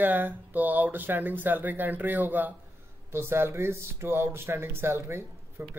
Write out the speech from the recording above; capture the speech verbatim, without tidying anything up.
है तो outstanding salary का एंट्री होगा, तो salaries to outstanding salary fifty.